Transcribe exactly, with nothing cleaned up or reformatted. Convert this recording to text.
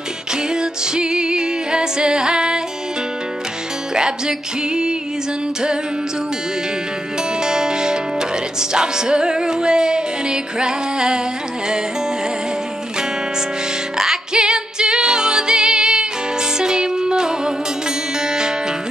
The guilt she has to hide grabs her keys and turns away, but it stops her when he cries. I can't do this anymore.